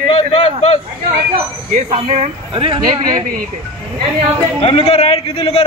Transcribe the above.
बस बस बस। ये सामने मैम। अरे यहीं पे, यहीं पे, यहीं पे। Ma'am look right, Kriti look.